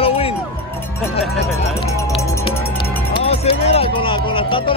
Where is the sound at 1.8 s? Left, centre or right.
Centre.